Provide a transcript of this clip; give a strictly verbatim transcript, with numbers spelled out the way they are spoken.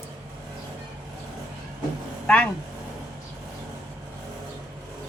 ตั้ง